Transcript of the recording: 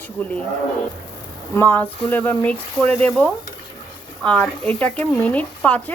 মাছগুলো এবার মিক্স করে দেব। আর এটাকে মিনিট 5।